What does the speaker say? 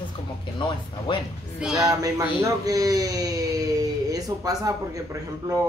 Como que no está bueno. Sí. O sea, me imagino que eso pasa porque, por ejemplo,